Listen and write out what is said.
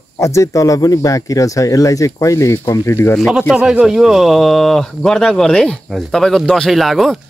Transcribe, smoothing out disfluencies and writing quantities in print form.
अझै तल पनि बाँकी रहेछ, यसलाई चाहिँ कहिले कम्प्लिट गर्ने? अब तपाईँको यो गर्दा गर्दै तपाईँको दसैँ लाग्यो।